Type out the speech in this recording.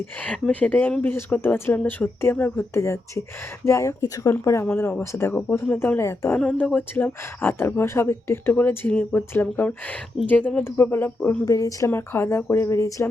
আমি সেটাই আমি বিশ্বাস করতে পারছিলাম না, সত্যি আমরা ঘুরতে যাচ্ছি। যাই হোক, কিছুক্ষণ পরে আমাদের অবস্থা দেখো, প্রথমে তো আমরা এত আনন্দ করছিলাম, আর তারপর সব একটু একটু করে ঝিমিয়ে পড়ছিলাম, কারণ যেহেতু আমরা দুপুরবেলা বেরিয়েছিলাম আর খাওয়া দাওয়া করে বেরিয়েছিলাম।